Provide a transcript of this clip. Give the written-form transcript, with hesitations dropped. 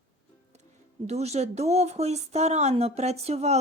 Дуже довго і старанно працювали.